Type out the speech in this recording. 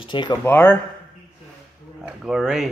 Just take a bar. I go right